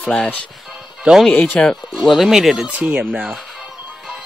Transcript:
Flash. The only HM, well, they made it a TM now.